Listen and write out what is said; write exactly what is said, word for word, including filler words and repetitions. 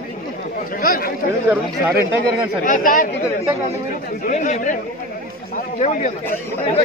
Sir ఎంత జరగండి sir.